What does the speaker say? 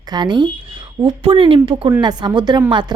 కానీ ఉప్పుని నింపుకున్న సముద్రం మాత్రం.